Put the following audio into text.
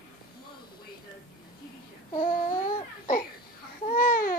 Flow the way it does in the TV show.